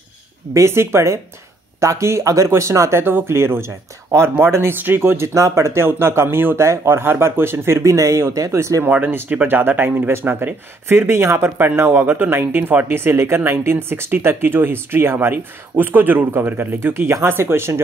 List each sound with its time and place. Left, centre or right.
0.6 s speech: right
8.8 s speech: right